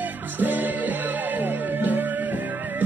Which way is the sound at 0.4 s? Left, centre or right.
Right.